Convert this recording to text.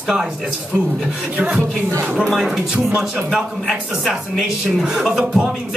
Disguised as food. Your cooking reminds me too much of Malcolm X's assassination, of the bombings.